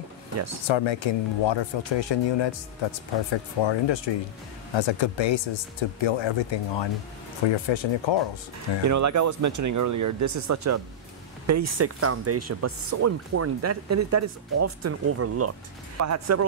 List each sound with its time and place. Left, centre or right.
0.7 s speech: left
8.8 s speech: right